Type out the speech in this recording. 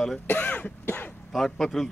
తాడ్పత్రులు.